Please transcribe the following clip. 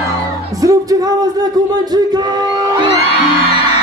Zróbcie hałas dla Kubańczyka!